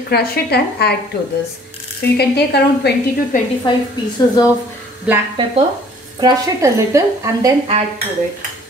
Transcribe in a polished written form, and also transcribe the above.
Crush it and add to this. So you can take around 20 to 25 pieces of black pepper, crush it a little and then add to it.